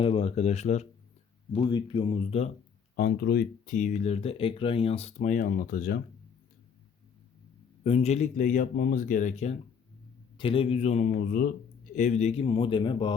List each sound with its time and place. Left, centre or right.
0.0 s speech: left
2.9 s speech: left
7.9 s speech: left